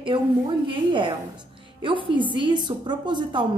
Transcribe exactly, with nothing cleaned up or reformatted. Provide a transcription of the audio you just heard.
Eu molhei elas. Eu fiz isso propositalmente.